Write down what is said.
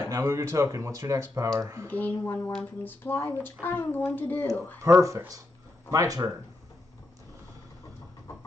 Now move your token. What's your next power? Gain 1 worm from the supply, which I am going to do. Perfect. My turn.